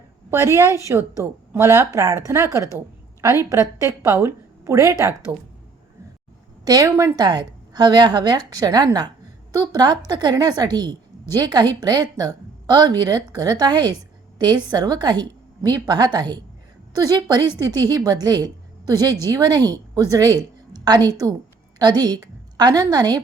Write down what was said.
पर्याय शोधतो, मला प्रार्थना करतो आणि प्रत्येक पाऊल पुढे टाकतो. देव म्हणतात, हव्या हव्या क्षणांना तू प्राप्त करण्यासाठी जे काही प्रयत्न अविरत करत आहेस ते सर्व काही मी पाहत आहे. तुझी परिस्थितीही बदलेल, तुझे जीवनही उजळेल आणि तू अधिक आनंदाने.